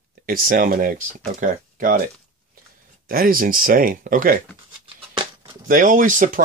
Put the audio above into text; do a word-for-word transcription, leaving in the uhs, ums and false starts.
It's salmon eggs. Okay, got it. That is insane. Okay. They always surprise.